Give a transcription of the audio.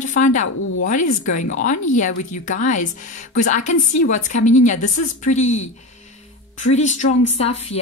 To find out what is going on here with you guys, because I can see what's coming in here. This is pretty, pretty strong stuff here.